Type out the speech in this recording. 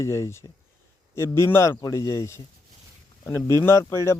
જાય છે, એ બીમાર પડી જાય છે અને બીમાર પડ્યા.